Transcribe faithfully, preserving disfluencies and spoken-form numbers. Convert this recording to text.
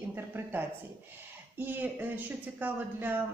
Інтерпретації. І що цікаво для